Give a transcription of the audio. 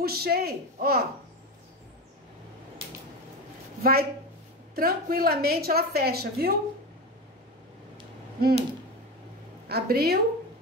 Puxei, ó. Vai tranquilamente, ela fecha, viu? Abriu.